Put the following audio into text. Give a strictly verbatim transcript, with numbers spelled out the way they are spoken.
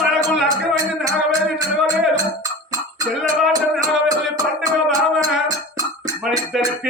మనకు లగ్గమైంది నాగవెల్లి నడవలేదు, తెల్లవాట నాగవెల్లి పండుగ బామ మన ఇద్దరి.